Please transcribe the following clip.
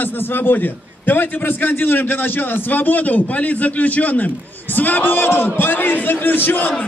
На свободе. Давайте проскандируем для начала: свободу политзаключенным! Свободу политзаключенным!